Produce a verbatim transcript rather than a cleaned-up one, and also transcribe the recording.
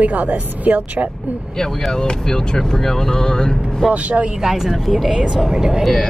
We call this field trip. Yeah, we got a little field trip we're going on. We'll show you guys in a few days what we're doing. Yeah.